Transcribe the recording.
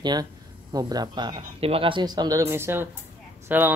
Mau berapa. Terima kasih, salam dari Misel. Salam.